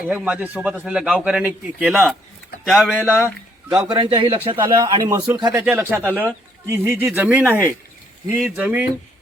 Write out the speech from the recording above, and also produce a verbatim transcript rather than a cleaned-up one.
हे माझ्यासोबत असलेल्या गावकऱ्यांनी के- केला. त्यावेळेला गावकऱ्यांच्याही लक्षात आलं आणि महसूल खात्याच्या लक्षात आलं की ही जी जमीन आहे, ही जमीन.